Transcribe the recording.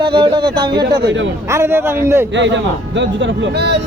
আরে দে তামিম দে। এইটা মা দাও, জুতাটা খুলো।